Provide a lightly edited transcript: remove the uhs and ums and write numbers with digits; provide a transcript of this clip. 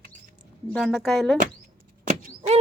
దొండకాయలు.